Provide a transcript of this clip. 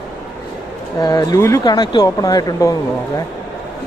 Lulu connect open ആയിട്ടുണ്ടോ എന്ന് നോക്കാം.